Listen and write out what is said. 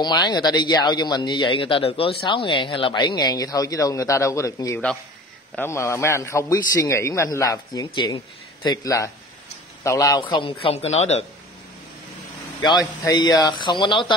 Máy người ta đi giao cho mình như vậy, người ta được có 6.000 hay là 7.000 vậy thôi chứ đâu, người ta đâu có được nhiều đâu. Đó, mà mấy anh không biết suy nghĩ, mấy anh làm những chuyện thiệt là tào lao, không có nói được. Rồi thì không có nói tới.